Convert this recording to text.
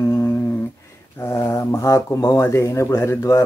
మహాకుంభం అది అయినప్పుడు హరిద్వార్.